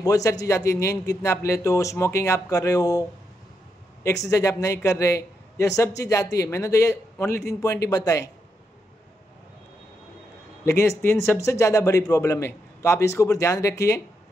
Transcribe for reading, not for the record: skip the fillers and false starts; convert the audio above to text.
बहुत सारी चीज़ आती है। नींद कितना आप लेते हो, स्मोकिंग आप कर रहे हो, एक्सरसाइज आप नहीं कर रहे, ये सब चीज़ आती है। मैंने तो ये ओनली 3 पॉइंट ही बताए, लेकिन इस 3 सबसे ज़्यादा बड़ी प्रॉब्लम है, तो आप इसके ऊपर ध्यान रखिए।